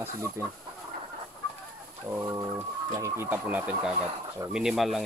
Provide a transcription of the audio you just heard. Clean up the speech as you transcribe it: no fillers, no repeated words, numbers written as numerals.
Silipin. So nakikita po natin kagad. So minimal lang.